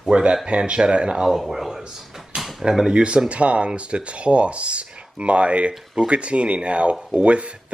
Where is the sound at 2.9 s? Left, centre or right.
Right.